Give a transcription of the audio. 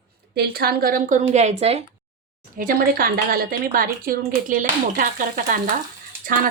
तेल छान गरम करून घ्यायचं आहे. ह्याच्यामध्ये कांदा घालत आहे मी, बारीक चिरून घेतलेला आहे मोठ्या आकाराचा कांदा. छान.